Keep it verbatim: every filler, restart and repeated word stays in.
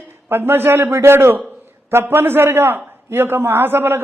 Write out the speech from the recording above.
పద్మశాలి బిడ్డాడు తప్పనిసరిగా ఈ యొక్క మహాసభలకు.